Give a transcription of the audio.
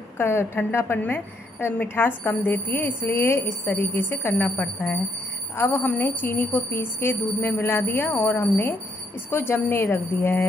ठंडापन में मिठास कम देती है, इसलिए इस तरीके से करना पड़ता है। अब हमने चीनी को पीस के दूध में मिला दिया और हमने इसको जमने रख दिया है।